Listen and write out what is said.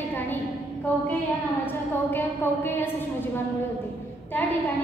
ठिकाणी कवके या नावाच्या कवके या सूक्ष्मजीवांमुळे होते. त्या ठिकाणी.